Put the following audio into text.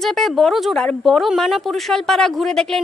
চেপে বড়জোড়ার বড় মানা পরিশালপাড়া ঘুরে দেখলেন।